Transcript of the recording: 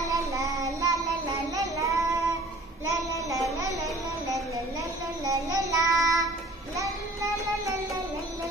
La la la la la la la la la la la la la la la la la la la.